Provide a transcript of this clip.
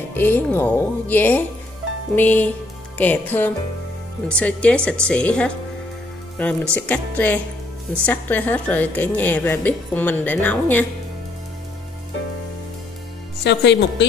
Yến, ngũ, dế, mi, cà thơm. Mình sơ chế sạch sẽ hết. Rồi mình sẽ cắt ra, mình sắc ra hết rồi cả nhà và bếp cùng mình để nấu nha. Sau khi 1 kg.